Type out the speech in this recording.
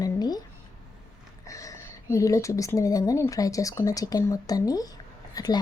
అండి. వీడియోలో చూపిస్తున్న విధంగా నేను ఫ్రై చేసుకున్న చికెన్ మొత్తాన్ని అట్లా.